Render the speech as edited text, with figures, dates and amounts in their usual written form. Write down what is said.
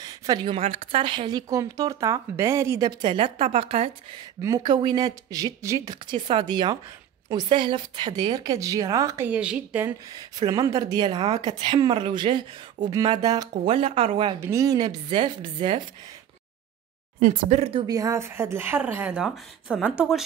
فاليوم غنقترح عليكم طورطه باردة بثلاث طبقات بمكونات جد جد اقتصادية وسهلة في التحضير، كتجي راقية جدا في المنظر ديالها، كتحمر الوجه وبمذاق ولا أروع، بنينه بزاف بزاف، نتبردوا بها في هذا الحر هذا. فما نطولش.